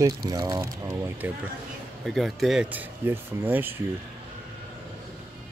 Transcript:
No, I don't like that. I got that yet from last year.